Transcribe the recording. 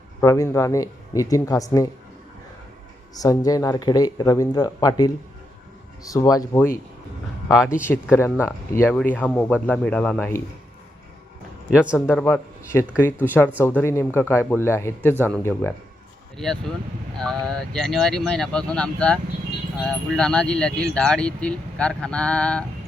प्रवीण राणे, नितीन खासने, संजय नारखेडे, रवींद्र पाटील, सुभाष भोई आदी शेतकऱ्यांना यावेळी हा मोबदला मिळाला नाही. या संदर्भात शेतकरी तुषार चौधरी नेमकं काय बोलले आहेत ते जाणून घेऊयात. तरी असून जानेवारी महिन्यापासून आमचा बुलढाणा जिल्ह्यातील धाड येथील कारखाना.